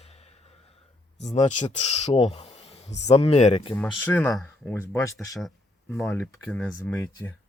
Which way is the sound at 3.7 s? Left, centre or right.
Centre.